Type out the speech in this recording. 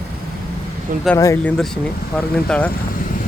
ಸುಲ್ತಾನ ಇಲ್ಲಿ ನಿಂದ್ರಸಿನಿ, ಹೊರಗೆ ನಿಂತಾಳ.